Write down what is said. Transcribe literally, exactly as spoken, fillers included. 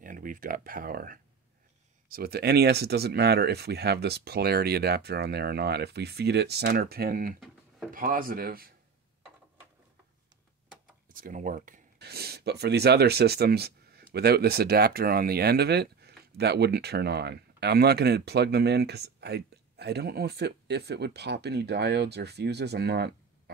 And we've got power. So with the N E S, it doesn't matter if we have this polarity adapter on there or not. If we feed it center pin positive, it's gonna work. But for these other systems, without this adapter on the end of it, that wouldn't turn on. I'm not gonna plug them in 'cause I, I don't know if it if it would pop any diodes or fuses. I'm not